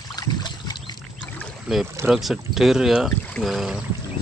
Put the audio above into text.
Lebrek sedir ya. Ya.